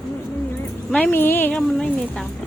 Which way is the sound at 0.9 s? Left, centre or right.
Centre.